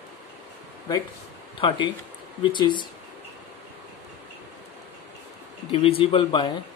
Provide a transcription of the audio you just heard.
right, 30, which is divisible by.